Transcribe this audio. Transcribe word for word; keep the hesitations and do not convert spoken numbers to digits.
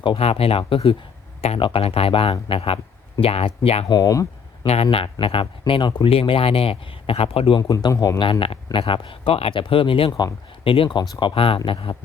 ขภาพให้เราก็คือการออกกำลังกายบ้างนะครับ อย่าอย่าโหมงานหนักนะครับ แน่นอนคุณเลี่ยงไม่ได้แน่นะครับ เพราะดวงคุณต้องโหมงานหนักนะครับ ก็อาจจะเพิ่มในเรื่องของในเรื่องของสุขภาพนะครับ